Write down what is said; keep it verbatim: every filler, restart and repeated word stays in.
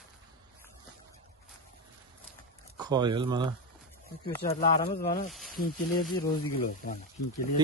Qoyil mana. Bu ko'chatlarimiz mana Pink Lady Rose Globe, mana Pink Lady.